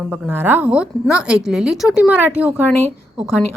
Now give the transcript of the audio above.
बघणार आहोत न ऐकलेली छोटी मराठी उखाणे. उखाणे.